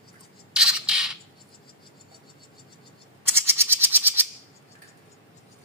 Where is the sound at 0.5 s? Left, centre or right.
Centre.